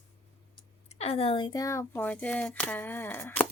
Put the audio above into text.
Adelita Border ค่ะ